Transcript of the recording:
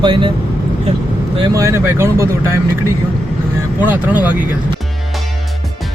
ભાઈને. તો એમાં એને ભાઈ ઘણો બધો ટાઈમ નીકળી ગયો અને 2:45 વાગી ગયા છે.